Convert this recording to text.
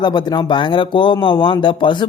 பார்த்தீங்கன்னா பயங்கர கோவமாவும் அந்த பசு.